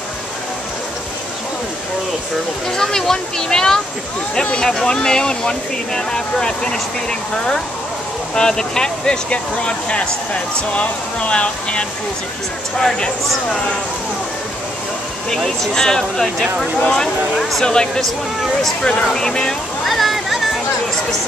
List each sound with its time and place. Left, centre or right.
2.7 s speech: centre
12.7 s speech: centre
15.2 s speech: centre
19.9 s a sound: centre